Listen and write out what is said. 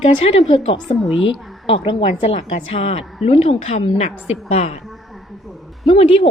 กาชาดอำเภอเกาะสมุย ออกรางวัลสลากกาชาดลุ้นทองคำหนัก 10 บาท เมื่อวันที่